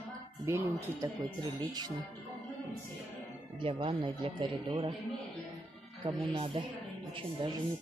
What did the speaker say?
Беленький такой, приличный. Для ванной, для коридора. Кому надо. Очень даже не.